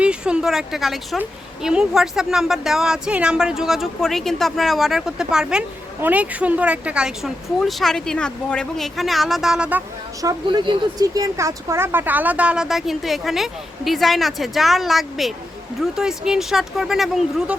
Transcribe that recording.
সুন্দর একটা collection. Imo WhatsApp number দেওয়া আছে, এই নাম্বারে যোগাযোগ করেই কিন্তু আপনারা অর্ডার করতে পারবেন। অনেক সুন্দর একটা কালেকশন, ফুল 3.5 হাত বহর এবং এখানে আলাদা আলাদা সবগুলো কিন্তু চিকেন কাজ করা, বাট আলাদা আলাদা কিন্তু এখানে ডিজাইন আছে। যার লাগবে দ্রুত স্ক্রিনশট করবেন এবং দ্রুত।